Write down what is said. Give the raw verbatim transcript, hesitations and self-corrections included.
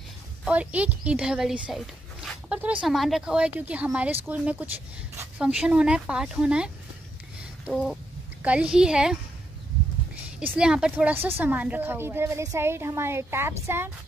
और एक इधर वाली साइड पर थोड़ा सामान रखा हुआ है क्योंकि हमारे स्कूल में कुछ फंक्शन होना है, पाठ होना है, तो कल ही है, इसलिए यहाँ पर थोड़ा सा सामान रखा हुआ है। इधर वाली साइड हमारे टैप्स हैं।